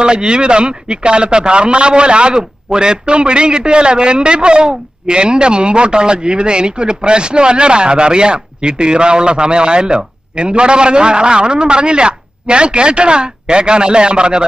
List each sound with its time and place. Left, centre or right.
0.0 s a man's voice: right